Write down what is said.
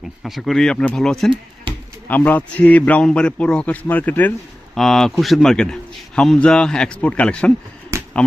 আশা করি আপনারা ভালো আছেন। আমরা আছি ব্রাহ্মণবাড়িয়া পৌর হকার্স মার্কেটের Khurshid market, Hamza export collection.